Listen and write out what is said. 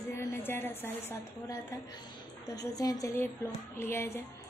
नज़ारा 7:30 हो रहा था, तो सोचे हैं चलिए ब्लॉग लिया जाए।